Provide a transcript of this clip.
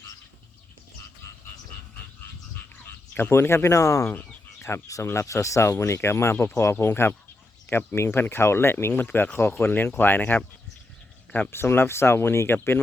ขอบคุณครับพี่น้องครับสำหรับเช้าๆมื้อนี้ก็มาพอๆผมครับ กับหมิงพันเขาและหมิงพันเผือกคอคนเลี้ยงควายนะครับ ครับสำหรับเช้ามื้อนี้ก็เป็น